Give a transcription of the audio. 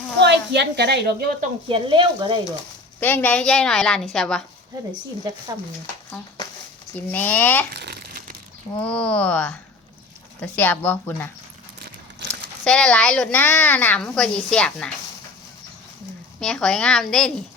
ค่อยเขียนก็ได้ดอก อย่าว่าต้องเขียนเร็วก็ได้ดอก เป็นจั่งใดยายน้อย ร้านนี้แซ่บบ่ ถ้าได้ซิมจักคำอยู่ เอา กินแหน่ โอ้ ตาแซ่บบ่พุ้นน่ะ ใส่หลายๆ โลดนะ น้ำมันก็สิแซ่บน่ะ แม่ข่อยงามเด้นี่